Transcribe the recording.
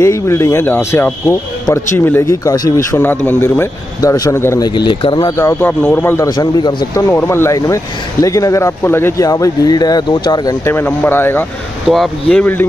यही बिल्डिंग है जहाँ से आपको पर्ची मिलेगी काशी विश्वनाथ मंदिर में दर्शन करने के लिए। करना चाहो तो आप नॉर्मल दर्शन भी कर सकते हो नॉर्मल लाइन में, लेकिन अगर आपको लगे कि हाँ भाई भीड़ है, 2-4 घंटे में नंबर आएगा, तो आप ये बिल्डिंग।